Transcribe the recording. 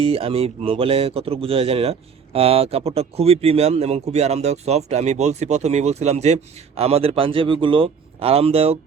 আমি মোবাইলে কতটুকু বোঝা যায় জানি না। কাপড়টা খুবই প্রিমিয়াম এবং খুবই আরামদায়ক, সফট। আমি প্রথমেই বলছিলাম যে আমাদের পাঞ্জাবিগুলো আরামদায়ক।